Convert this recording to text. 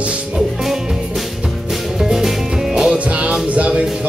Smoke. All the times I've been caught.